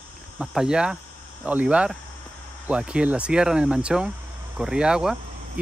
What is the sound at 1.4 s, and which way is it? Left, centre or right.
Speech, right.